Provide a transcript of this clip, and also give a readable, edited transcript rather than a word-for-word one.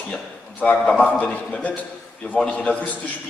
Und sagen, da machen wir nicht mehr mit, wir wollen nicht in der Wüste spielen.